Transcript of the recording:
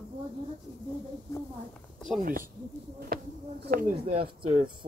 Somebody's after.